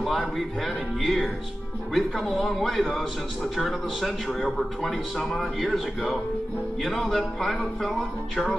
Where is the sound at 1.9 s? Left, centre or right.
Centre.